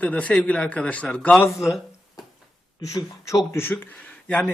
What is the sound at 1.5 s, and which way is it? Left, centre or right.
Speech, left.